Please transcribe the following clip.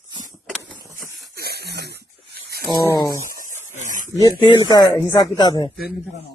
ओ, ये तेल का हिसाब किताब है।